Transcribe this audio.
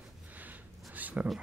So.